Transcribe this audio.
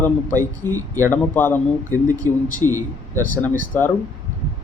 పైకి, ఎడమ పాదము కిందికి ఉంచి దర్శనమిస్తారు.